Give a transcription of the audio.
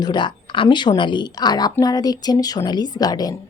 বন্ধুরা, আমি সোনালি আর আপনারা দেখছেন সোনালিস গার্ডেন।